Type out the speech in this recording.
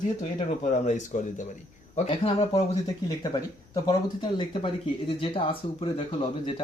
যেহেতু এটার উপর আমরা স্কোয়ার দিতে পারি। ওকে, এখন আমরা পরবর্তীতে কি লিখতে পারি? তো পরবর্তীতে লিখতে পারি কি, এই যে যেটা আছে উপরে দেখো লবে যেটা।